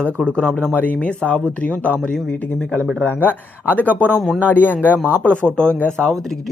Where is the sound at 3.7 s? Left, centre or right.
Left.